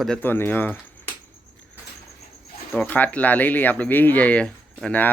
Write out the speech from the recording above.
હતો નહીં. હા, તો ખાટલા લઈ લઈએ આપણે, બેસી જઈએ અને આ.